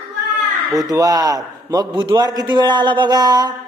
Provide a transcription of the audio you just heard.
बुधवार. मग बुधवार किती वेळा आला बघा.